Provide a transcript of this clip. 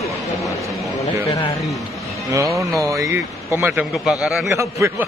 Macam-macam model. Ferrari. Ngono, iki pemadam kebakaran kabeh, Pak.